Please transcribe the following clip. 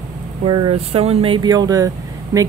Where someone may be able to make